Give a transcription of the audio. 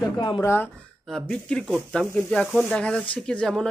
টাকা আমরা বিক্রি করতাম, কিন্তু এখন দেখা যাচ্ছে কি যেমন।